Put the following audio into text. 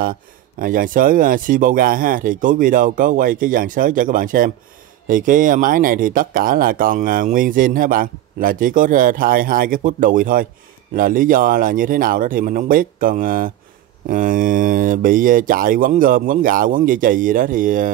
Dàn sới Siboga ha. Thì cuối video có quay cái dàn sới cho các bạn xem. Thì cái máy này thì tất cả là còn nguyên zin ha bạn, là chỉ có thay hai cái phút đùi thôi. Là lý do là như thế nào đó thì mình không biết. Còn bị chạy quấn gôm, quấn gạ, quấn dây chì gì đó thì.